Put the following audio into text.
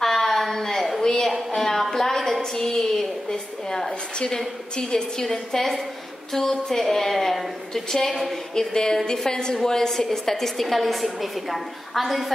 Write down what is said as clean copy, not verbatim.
And we apply the T student test to check if the differences were statistically significant. And the